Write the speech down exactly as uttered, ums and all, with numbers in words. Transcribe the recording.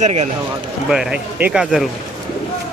हजार गेला. बरं आहे, एक हजार रुपये.